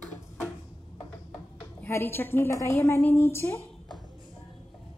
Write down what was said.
हरी चटनी लगाई है मैंने नीचे।